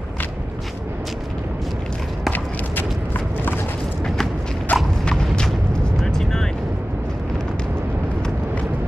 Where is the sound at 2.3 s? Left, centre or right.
Left.